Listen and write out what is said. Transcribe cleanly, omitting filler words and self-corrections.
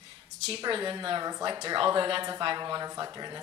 It's cheaper than the reflector, although that's a 5-in-1 reflector and